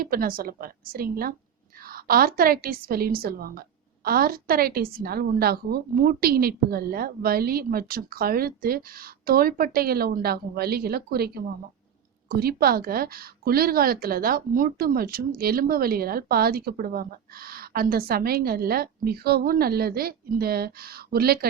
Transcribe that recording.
இப்போ நான் சொல்ல போகிறேன், சரிங்களா? ஆர்த்தரைட்டிஸ் வலின்னு சொல்லுவாங்க. ஆர்த்தரைட்டிஸ்னால் உண்டாகும் மூட்டு இணைப்புகளில் வலி மற்றும் கழுத்து தோள்பட்டைகளில் உண்டாகும் வலிகளை குறைக்குமாமா. குறிப்பாக குளிர்காலத்தில் தான் மூட்டு மற்றும் எலும்பு வலிகளால் பாதிக்கப்படுவாங்க. அந்த சமயங்களில் மிகவும் நல்லது இந்த உருளைக்கிழங்கு.